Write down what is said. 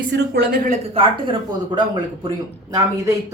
சிறு குழந்தைகளுக்கு காட்டுகிற போது கூட அவங்களுக்கு புரியும். நாம் இதை